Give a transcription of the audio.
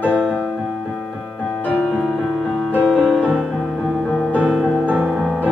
(no speech)